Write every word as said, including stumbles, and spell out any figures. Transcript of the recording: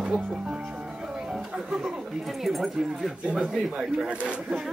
Must be my cracker.